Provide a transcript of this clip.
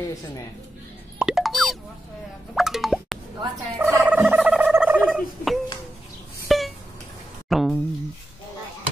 Sini. Awas.